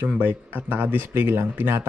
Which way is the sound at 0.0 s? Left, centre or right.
Centre.